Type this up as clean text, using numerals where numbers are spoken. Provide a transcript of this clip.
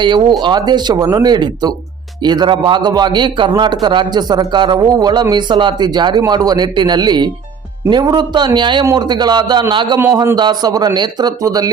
ಆದೇಶವನ್ನು ನೀಡಿತ್ತು. ಇದರ ಭಾಗವಾಗಿ ಕರ್ನಾಟಕ ರಾಜ್ಯ ಸರ್ಕಾರವು ಒಳ ಮೀಸಲಾತಿ ಜಾರಿ ಮಾಡುವ ನಿಟ್ಟಿನಲ್ಲಿ ನಿವೃತ್ತ ನ್ಯಾಯಮೂರ್ತಿಗಳಾದ ನಾಗಮೋಹನ್ ದಾಸ್ ಅವರ ನೇತೃತ್ವದಲ್ಲಿ.